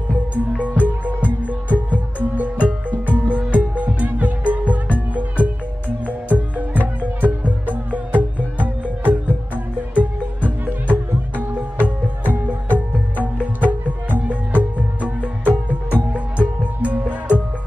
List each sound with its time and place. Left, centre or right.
0.6 s music: right